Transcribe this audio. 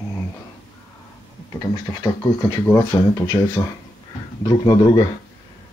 Вот. Потому что в такой конфигурации они, получается, друг на друга.